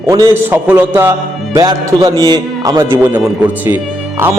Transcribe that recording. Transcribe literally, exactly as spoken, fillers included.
অনেক সফলতা, ব্যর্থতা নিয়ে আমরা জীবনযাপন করছি।